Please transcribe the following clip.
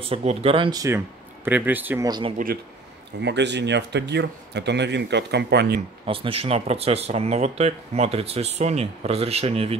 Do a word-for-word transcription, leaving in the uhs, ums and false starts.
Год гарантии. Приобрести можно будет в магазине «Автогир». Это новинка от компании, оснащена процессором Novatek, матрицей Sony, разрешение видео.